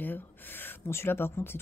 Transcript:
Lèvres. Bon, celui-là par contre c'est